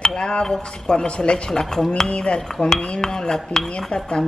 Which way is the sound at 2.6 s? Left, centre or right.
Left.